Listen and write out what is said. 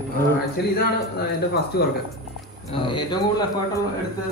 Actually ഇതാണ് എന്റെ first work. ഏറ്റവും കൂടുതൽ എഫേർട്ട് എടുത്ത്.